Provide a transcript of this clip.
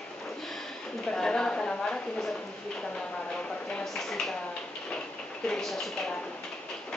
I per què ha de matar la mare? Quin és el conflicte amb la mare? O per què necessita créixer superant-la?